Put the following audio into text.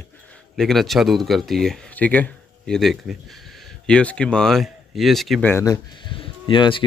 लेकिन अच्छा दूध करती है, ठीक है। ये देख लें, ये उसकी माँ है, ये इसकी बहन है, या इसकी।